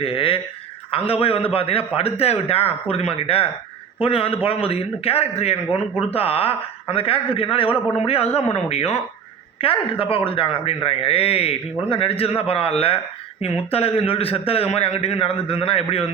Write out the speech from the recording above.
அங்கே போய் வந்து பார்த்தீங்கன்னா படுத்தே விட்டான் பூர்ணிமா கிட்ட. பூர்ணிமா வந்து புலம்புது, இன்னும் கேரக்டர் எனக்கு ஒன்று கொடுத்தா அந்த கேரக்டருக்கு என்னால் எவ்வளோ பண்ண முடியும் அதுதான் பண்ண முடியும், கேரக்டர் தப்பாக கொடுத்துட்டாங்க அப்படின்றாங்க. ஏய், நீ ஒழுங்காக நடிச்சிருந்தா பரவாயில்ல, நீ முத்தழகுன்னு சொல்லிட்டு செத்தழகு மாதிரி அங்கிட்டு இங்கிட்டு நடந்துட்டு இருந்தேன்னா எப்படி வந்து.